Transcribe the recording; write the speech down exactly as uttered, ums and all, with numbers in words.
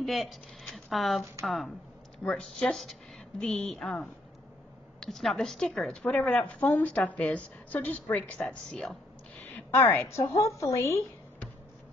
Bit of um, where it's just the, um, it's not the sticker, it's whatever that foam stuff is, so it just breaks that seal. All right, so hopefully